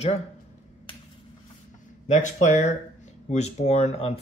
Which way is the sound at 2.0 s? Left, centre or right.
Left.